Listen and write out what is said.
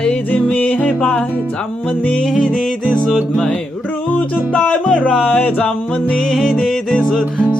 ที่มีให้ไปทำวันนี้ให้ดีที่สุดไม่รู้จะตายเมื่อไหรทำวันนี้ให้ดีที่สุด。